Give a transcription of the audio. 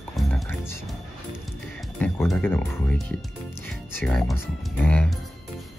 こんな感じ。ね、これだけでも雰囲気違いますもんね。